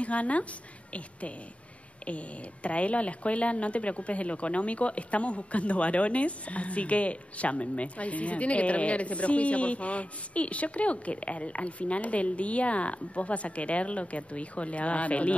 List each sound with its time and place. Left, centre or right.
0.0 s a woman's voice: left
2.0 s a woman's voice: left